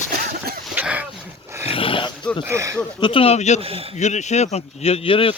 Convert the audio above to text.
Dur dur dur. Tutun abi yat, yürü, şey yapın. Yere yat.